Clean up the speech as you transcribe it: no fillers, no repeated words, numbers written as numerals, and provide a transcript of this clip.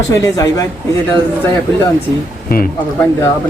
হইলে যাই ভাই, এই যেটা যাই খুললে আনছি, আবার বাইন্দা আবার।